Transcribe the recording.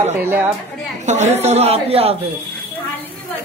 पहले आप। अरे सर, आप ही आप है।